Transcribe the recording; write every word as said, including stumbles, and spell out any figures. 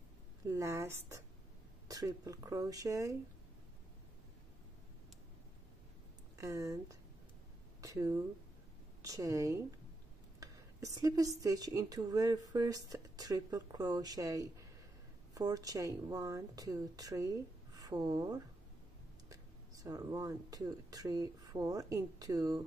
Last triple crochet and two chain, slip stitch into very first triple crochet, four chain, one two three four, so one two three four into.